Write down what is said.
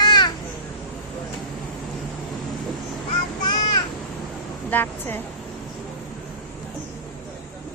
ডাকছে।